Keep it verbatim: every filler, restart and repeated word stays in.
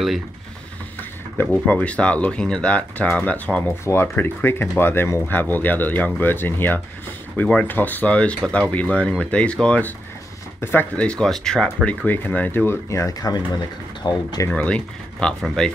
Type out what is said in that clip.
That we'll probably start looking at that. Um, that time will fly pretty quick, and by then we'll have all the other young birds in here. We won't toss those, but they'll be learning with these guys. The fact that these guys trap pretty quick and they do it, you know, they come in when they're told generally, apart from beef.